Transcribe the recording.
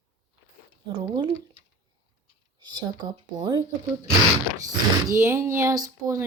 Руль. Всяка полька тут. Сиденья з.